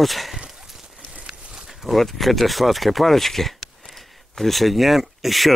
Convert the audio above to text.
Вот к этой сладкой парочке присоединяем еще.